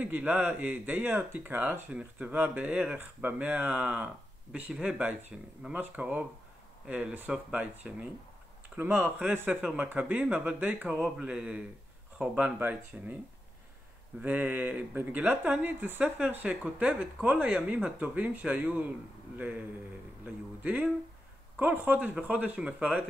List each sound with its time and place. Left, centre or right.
0.0 s speech: right
14.2 s speech: right